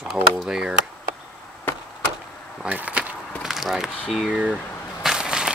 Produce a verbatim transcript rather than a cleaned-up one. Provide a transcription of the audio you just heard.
A hole there, like right here.